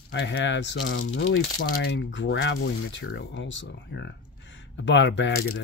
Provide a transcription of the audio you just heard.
I have some really fine gravelly material also here. I bought a bag of